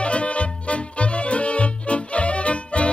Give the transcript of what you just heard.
(no speech)